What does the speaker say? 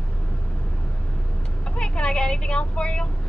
Okay, can I get anything else for you?